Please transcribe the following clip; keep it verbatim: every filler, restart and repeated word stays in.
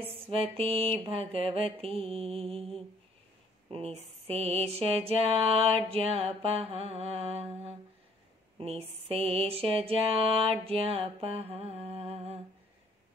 Saraswati Bhagavati నిస్శేషజాడ్యాపహ నిస్శేషజాడ్యాపహ.